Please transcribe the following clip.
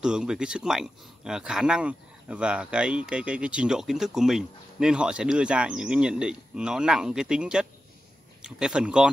Tưởng về cái sức mạnh, khả năng và cái trình độ kiến thức của mình, nên họ sẽ đưa ra những cái nhận định nó nặng cái tính chất cái phần con.